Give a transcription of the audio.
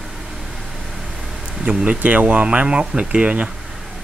Dùng để treo máy móc này kia nha.